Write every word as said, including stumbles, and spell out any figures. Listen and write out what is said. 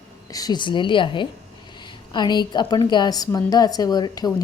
शिजलेली आहे आणि आपण गॅस मंद आचेवर ठेवून.